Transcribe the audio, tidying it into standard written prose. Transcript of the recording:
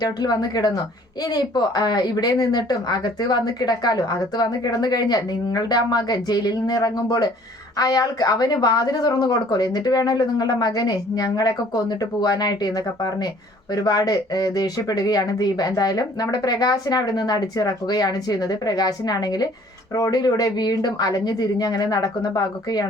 ഔട്ടിൽ വന്ന് കിടന്നു. ഇനിയിപ്പോ ഇവിടെ നിന്നിട്ടും അകത്ത് വന്ന് കിടക്കാലോ. അകത്ത് വന്ന് കിടന്നു കഴിഞ്ഞാൽ നിങ്ങളുടെ ആ മകൻ ജയിലിൽ നിന്ന് ഇറങ്ങുമ്പോൾ അയാൾക്ക് അവന് വാതിൽ തുറന്നു കൊടുക്കുമല്ലോ. എന്നിട്ട് വേണമല്ലോ നിങ്ങളുടെ മകനെ ഞങ്ങളെയൊക്കെ കൊന്നിട്ട് പോവാനായിട്ട് എന്നൊക്കെ പറഞ്ഞ് ഒരുപാട് ദേഷ്യപ്പെടുകയാണ് ദീപ. എന്തായാലും നമ്മുടെ പ്രകാശനെ അവിടെ നിന്ന് അടിച്ചിറക്കുകയാണ് ചെയ്യുന്നത്. പ്രകാശനാണെങ്കിൽ റോഡിലൂടെ വീണ്ടും അലഞ്ഞു തിരിഞ്ഞ് അങ്ങനെ നടക്കുന്ന ഭാഗമൊക്കെയാണ്.